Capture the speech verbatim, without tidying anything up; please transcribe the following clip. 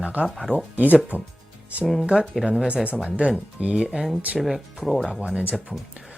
하나가 바로 이 제품, 심갓이라는 회사에서 만든 이엔 칠백 프로라고 하는 제품.